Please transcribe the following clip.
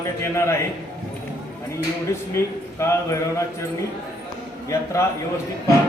येणार आहे आणि एवढीच मी काळ भैरवनाथ चरणी यात्रा व्यवस्थित पार.